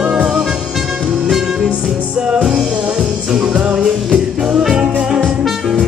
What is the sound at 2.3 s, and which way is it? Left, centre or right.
Music, right.